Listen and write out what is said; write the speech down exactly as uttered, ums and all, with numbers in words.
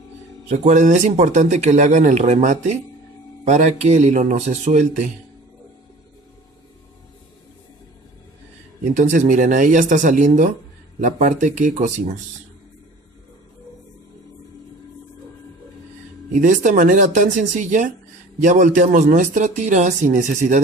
Recuerden, es importante que le hagan el remate para que el hilo no se suelte. Y entonces miren, ahí ya está saliendo la parte que cosimos. Y de esta manera tan sencilla, ya volteamos nuestra tira sin necesidad de